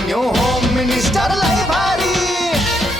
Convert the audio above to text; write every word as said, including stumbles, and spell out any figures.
New home minister लय भारी.